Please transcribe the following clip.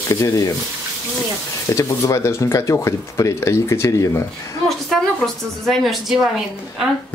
Катерина. Нет. Я тебя буду звать даже не Катюха впредь, а Екатерина. Ну, может, ты со мной просто займешься делами, а?